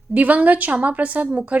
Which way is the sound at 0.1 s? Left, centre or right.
Right.